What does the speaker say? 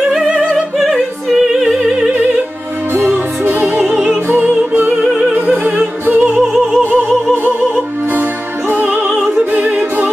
Pensier un sol momento. Datemi.